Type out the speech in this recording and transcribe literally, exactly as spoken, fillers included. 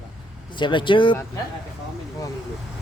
เสียบเลยจืบ เพราะว่ามันหลุด